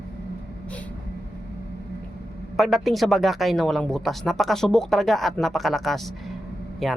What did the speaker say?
Pagdating sa bagakay na walang butas, napakasubok talaga at napakalakas. Yan.